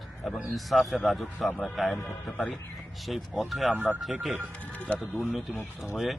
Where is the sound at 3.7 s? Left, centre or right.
Right.